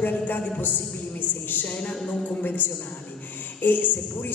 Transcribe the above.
Pluralità di possibili messe in scena non convenzionali e, seppur i